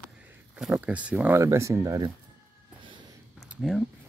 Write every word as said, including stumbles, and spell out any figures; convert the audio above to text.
Claro que sí. Vamos a ver el vecindario. Yeah.